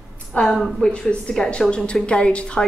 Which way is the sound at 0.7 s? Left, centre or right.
Centre.